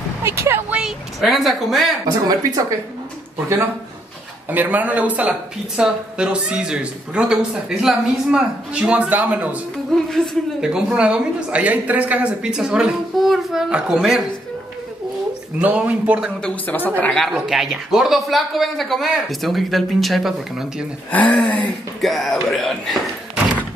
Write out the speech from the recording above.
I can't wait. Vénganse a comer. ¿Vas a comer pizza o qué? ¿Por qué no? A mi hermana no le gusta la pizza Little Caesars. ¿Por qué no te gusta? Es la misma. She wants Domino's. ¿Te compro una Domino's? Ahí hay 3 cajas de pizzas, órale. No, porfa. A comer. No importa que no te guste, vas a tragar lo que haya. Gordo, flaco, vénganse a comer. Les tengo que quitar el pinche iPad porque no entienden. Ay, cabrón.